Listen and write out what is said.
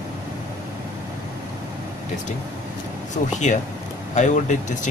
Testing. So here high voltage testing.